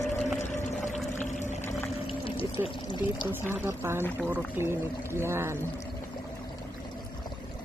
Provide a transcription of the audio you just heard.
At ito, dito sa harapan, puro clinic yan.